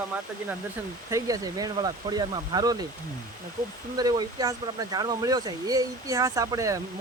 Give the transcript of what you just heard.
માતાજીના દર્શન થઈ ગયા છે વેણવાળા ખોડિયારમાં ભારોલી. અને ખૂબ સુંદર એવો ઇતિહાસ પણ આપણે જાણવા મળ્યો છે. એ ઇતિહાસ આપણે.